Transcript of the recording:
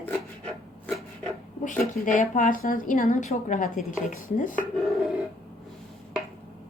Bu şekilde yaparsanız inanın çok rahat edeceksiniz.